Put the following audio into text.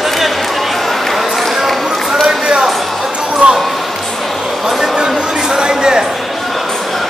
무릎 살아있대요. 한쪽으로. 반대편 무릎이 살아있대.